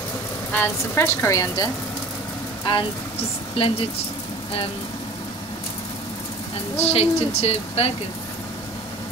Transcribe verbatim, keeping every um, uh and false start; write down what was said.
And some fresh coriander, and just blended um, and shaped into burgers.